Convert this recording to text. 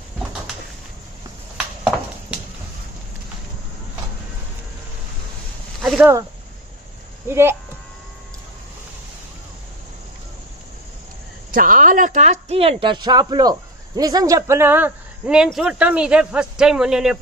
అదిగో ఇదే చాలా కాస్ట్లీ అంట షాపులో. నిజం చెప్పనా, నేను చూడటం ఇదే ఫస్ట్ టైం. నేను.